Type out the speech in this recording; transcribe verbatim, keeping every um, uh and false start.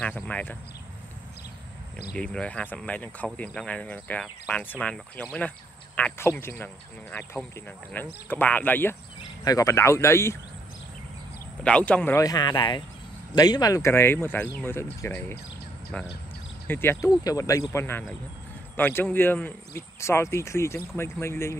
ហាសិបម៉ែត្រខ្ញុំនិយាយមួយរយហាសិបម៉ែត្រហ្នឹងខុសទៀតមិនដឹងការប៉ាន់ស្មានរបស់ខ្ញុំណាអាចធំជាងហ្នឹងនឹងអាចធំជាងហ្នឹងអាហ្នឹងក្បាលដីហើយក៏បដៅដីបដៅចង់មួយរយហាសិបដែរដីហ្នឹងបានការ៉េមើលទៅមើលទៅដូចការ៉េបាទហើយផ្ទះទូចទៅដីប៉ុណ្ណាណីដល់អញ្ចឹងវាវាសល់ទីធ្លាអញ្ចឹងក្មេងៗលេង។